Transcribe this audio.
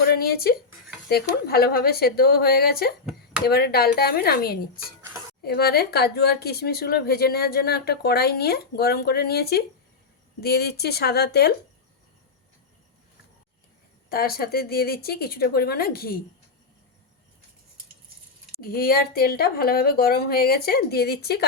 করে নিয়েছি। দেখুন ভালোভাবে সেদ্ধও হয়ে গেছে। এবারে ডালটা আমি নামিয়ে নিচ্ছি। এবারে কাজু আর কিশমিশগুলো ভেজে নেওয়ার জন্য একটা কড়াই নিয়ে গরম করে নিয়েছি। দিয়ে দিচ্ছি সাদা তেল, তার সাথে দিয়ে দিচ্ছি কিছুটা পরিমাণে ঘি। ঘি আর তেলটা ভালোভাবে গরম হয়ে গেছে। দিয়ে দিচ্ছি।